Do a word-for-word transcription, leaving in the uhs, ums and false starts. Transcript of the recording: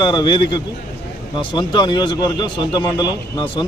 వేదికకు నా సొంత నియోజకవర్గం, సొంత మండలం, నా సొంత.